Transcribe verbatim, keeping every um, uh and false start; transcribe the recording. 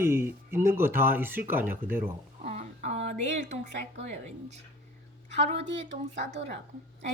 있는 거 다 있을 거 아니야, 그대로. 어, 어, 내일 똥 쌀 거예요, 왠지. 하루 뒤에 똥 싸더라고.